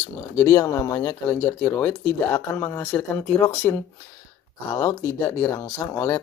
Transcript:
Jadi yang namanya kelenjar tiroid tidak akan menghasilkan tiroksin kalau tidak dirangsang oleh